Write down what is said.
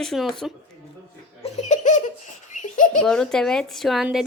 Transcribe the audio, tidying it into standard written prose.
Şunu olsun. Borut evet şu anda.